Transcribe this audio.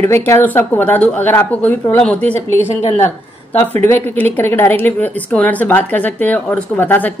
Feedback क्या है दोस्तों आपको बता दूं, अगर आपको कोई भी प्रॉब्लम होती है इस एप्लीकेशन के अंदर तो आप फीडबैक पे क्लिक करके डायरेक्टली इसके ओनर से बात कर सकते हैं और उसको बता सकते।